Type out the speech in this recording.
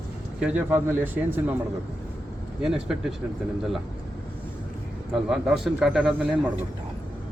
KGF ಆದಮೇಲೆ ಎಷ್ಟು ಏನು ಸಿನಿಮಾ ಮಾಡಬೇಕು, ಏನು ಎಕ್ಸ್ಪೆಕ್ಟೇಷನ್ ಇರುತ್ತೆ ನಿಮ್ಮದೆಲ್ಲ, ಅಲ್ವಾ? ದರ್ಶನ್ ಕಾಟೇರ ಆದಮೇಲೆ ಏನು ಮಾಡಬೇಕು?